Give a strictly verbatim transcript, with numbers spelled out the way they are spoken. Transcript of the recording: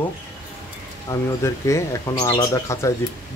আমি ওদেরকে এখনও আলাদা খাঁচায়।